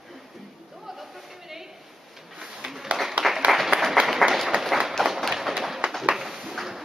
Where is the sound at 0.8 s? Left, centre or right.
Centre.